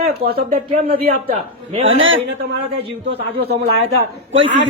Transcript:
Cause of death કેમ નથી આપતા? મેં મારા ભાઈને તમારા ત્યાં જીવતો સાજો સમ લાયા હતા. કોઈ.